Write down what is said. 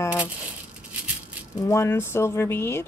Have one silver bead.